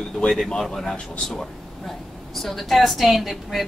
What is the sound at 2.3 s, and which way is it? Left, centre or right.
Speech, centre.